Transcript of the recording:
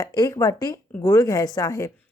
एक वाटी गूळ घ्यायचा आहे.